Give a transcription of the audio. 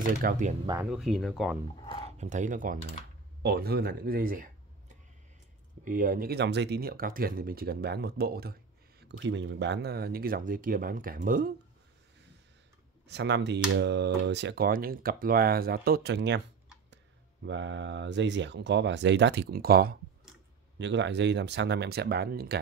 Dây cao tiền bán có khi nó còn, em thấy nó còn ổn hơn là những cái dây rẻ. Vì những cái dòng dây tín hiệu cao tiền thì mình chỉ cần bán một bộ thôi. Có khi mình bán những cái dòng dây kia bán cả mớ. Sang năm thì sẽ có những cặp loa giá tốt cho anh em. Và dây rẻ cũng có và dây đắt thì cũng có. Những cái loại dây sang năm em sẽ bán những cả.